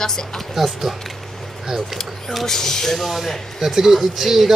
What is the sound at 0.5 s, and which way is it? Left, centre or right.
Speech, centre.